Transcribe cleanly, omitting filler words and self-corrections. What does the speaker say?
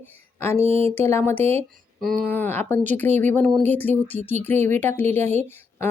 आणि तेलामध्ये आपण जी ग्रेव्ही बनवून घेतली होती ती ग्रेव्ही टाकलेली आहे.